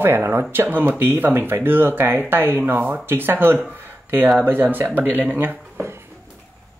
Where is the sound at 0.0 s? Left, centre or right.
Right.